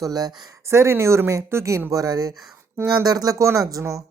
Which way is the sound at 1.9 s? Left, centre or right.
Right.